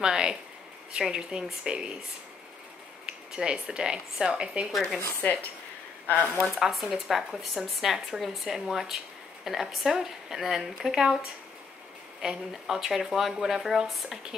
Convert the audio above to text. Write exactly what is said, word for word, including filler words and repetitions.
My Stranger Things babies. Today's the day. So I think we're gonna sit, um, once Austin gets back with some snacks, we're gonna sit and watch an episode and then cook out, and I'll try to vlog whatever else I can.